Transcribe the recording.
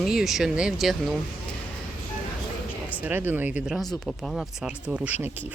Що не вдягну. Всередину і відразу попала в царство рушників.